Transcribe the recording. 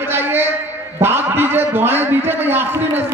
जाइए, दाद दीजिए, दुआएं दीजिए। मैं आखिरी।